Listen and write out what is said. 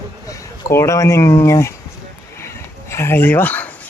കോടമഞ്ഞിങ്ങനെ അയ്യവാ.